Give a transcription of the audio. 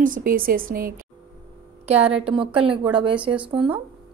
పీసెస్ని, క్యారెట్ ముక్కల్ని కూడా వేసేసుకుందాం.